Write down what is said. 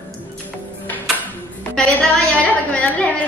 Me había trabado ya verás porque me da.